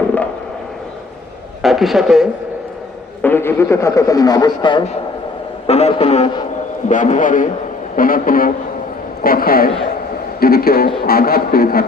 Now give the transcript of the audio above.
একই সাথে উনি জীবিত থাকাকালীন অবস্থায় ওনার কোনো ব্যবহারে, ওনার কোনো কথায় যদি কেউ আঘাত পেয়ে থাকে।